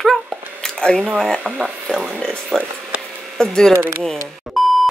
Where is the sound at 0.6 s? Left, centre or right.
Centre.